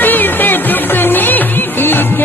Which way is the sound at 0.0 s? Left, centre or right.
Left.